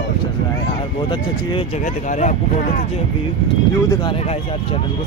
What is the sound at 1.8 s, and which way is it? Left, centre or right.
Speech, left.